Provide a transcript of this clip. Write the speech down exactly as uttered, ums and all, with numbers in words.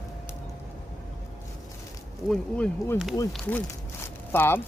อุ้ยอุ้ยอุ้ยอุ้ยอุ้ย สาม